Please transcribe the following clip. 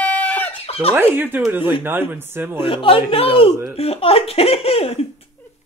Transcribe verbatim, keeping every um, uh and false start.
The way you do it is like not even similar to the way I he does it. I can't.